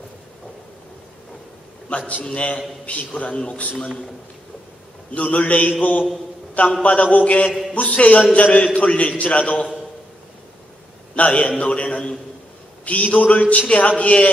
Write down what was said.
마침내 비굴한 목숨은 눈을 내이고 땅바닥 옥에 무쇠 연자를 돌릴지라도 나의 노래는 비도를 치레하기에.